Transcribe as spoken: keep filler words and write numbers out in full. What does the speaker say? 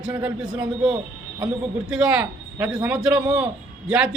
రక్షణ కల్పిస్తున్నందుకు అందుకు గుర్తుగా ప్రతి సంవత్సరము జాతీయ.